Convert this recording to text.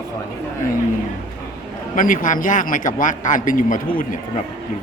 ละครให้ได้ อืม มันมีความยากไหมกับว่าการเป็นยมทูตเนี่ยสำหรับ